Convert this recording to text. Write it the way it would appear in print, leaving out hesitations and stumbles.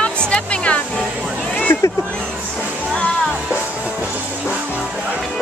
Stop stepping on me.